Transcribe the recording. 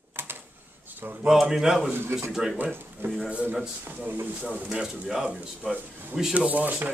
Well, I mean, that was just a great win. I mean, and that's, I don't mean to sound the master of the obvious, but we should have lost that.